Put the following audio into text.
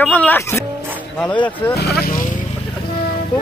কেমন লাগছে? ভালোই লাগছে।